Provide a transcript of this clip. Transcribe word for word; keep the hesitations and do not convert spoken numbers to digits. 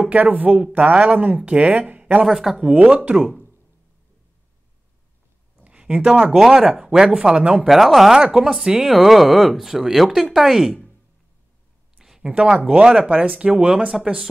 Eu quero voltar, ela não quer, ela vai ficar com o outro? Então agora o ego fala, não, pera lá, como assim? Eu, eu, eu que tenho que estar aí. Então agora parece que eu amo essa pessoa.